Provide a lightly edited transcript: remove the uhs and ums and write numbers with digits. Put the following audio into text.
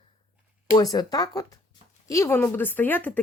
Ось отак от. І воно буде стояти.